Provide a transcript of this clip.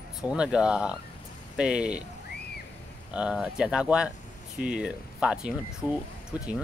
从那个被检察官去法庭出庭。